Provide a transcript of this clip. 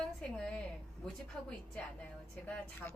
수강생을 모집하고 있지 않아요. 제가.